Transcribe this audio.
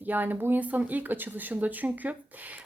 Yani bu insanın ilk açılışında çünkü.